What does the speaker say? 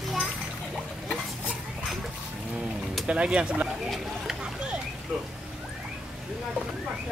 Kita lagi yang sebelah.